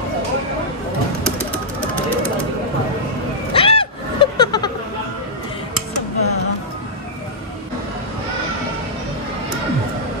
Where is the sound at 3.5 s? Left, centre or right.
Centre.